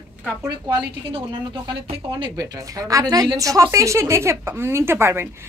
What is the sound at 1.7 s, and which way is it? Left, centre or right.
Speech, right.